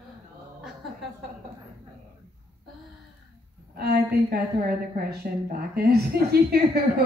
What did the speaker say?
I think I throw the question back at you.